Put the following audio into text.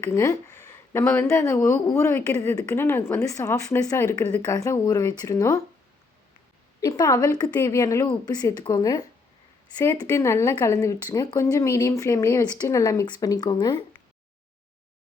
இருக்குங்க. நம்ம வந்து அந்த ஊற வைக்கிறது எதுக்குன்னா, நமக்கு வந்து சாஃப்ட்னஸாக இருக்கிறதுக்காக தான் ஊற வச்சுருந்தோம். இப்போ அவலுக்கு தேவையான அளவு உப்பு சேர்த்துக்கோங்க. சேர்த்துட்டு நல்லா கலந்து விட்டுருங்க. கொஞ்சம் மீடியம் ஃப்ளேம்லேயே வச்சுட்டு நல்லா மிக்ஸ் பண்ணிக்கோங்க.